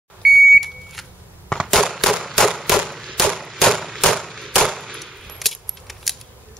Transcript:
(no speech)